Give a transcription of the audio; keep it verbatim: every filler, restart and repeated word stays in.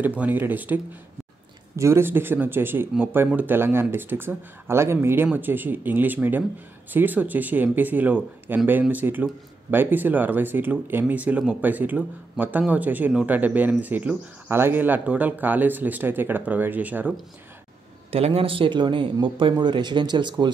Bhuvanagiri district. Jurisdiction వచ్చేసి ముప్పై మూడు తెలంగాణ డిస్ట్రిక్ట్స్. అలాగే మీడియం వచ్చేసి English medium. Seats వచ్చేసి ఎంపీసీలో ఎనభై ఎనిమిది సీట్లు, బైపీసీలో అరవై సీట్లు, ఎంఈసీలో ముప్పై సీట్లు, మొత్తంగా వచ్చేసి నూట డెబ్బై ఎనిమిది సీట్లు. అలాగే ఇలా total college list అయితే ఇక్కడ ప్రొవైడ్ చేశారు. తెలంగాణ స్టేట్లోని ముప్పై మూడు రెసిడెన్షియల్ స్కూల్స్.